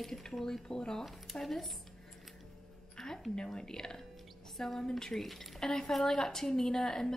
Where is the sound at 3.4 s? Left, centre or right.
Centre.